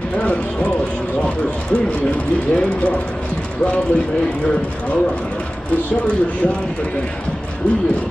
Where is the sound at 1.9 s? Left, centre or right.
Left.